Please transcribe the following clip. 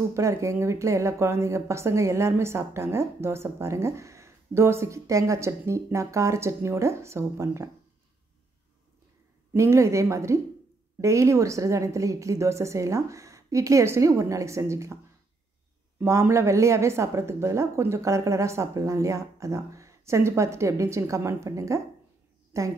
சூப்பராக இருக்குது. எங்கள் வீட்டில் எல்லா குழந்தைங்க பசங்க எல்லாருமே சாப்பிட்டாங்க. தோசை பாருங்கள். தோசைக்கு தேங்காய் சட்னி, நான் கார சட்னியோடு சர்வ் பண்ணுறேன். நீங்களும் இதே மாதிரி டெய்லி ஒரு சிறுதானியத்தில் இட்லி தோசை செய்யலாம். இட்லி அரிசிலையும் ஒரு நாளைக்கு செஞ்சுக்கலாம். மாமூலாக வெள்ளையாகவே சாப்பிட்றதுக்கு பதிலாக கொஞ்சம் கலர் கலராக சாப்பிட்லாம் இல்லையா? அதான் செஞ்சு பார்த்துட்டு எப்படின்னு கமெண்ட் பண்ணுங்கள். Thank you.